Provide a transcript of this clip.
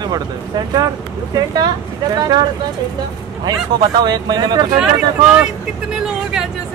बढ़ते। Centre centre centre. भाई इसको बताओ एक महीने में कुछ सेंटर देखो। कितने लोग हैं जैसे।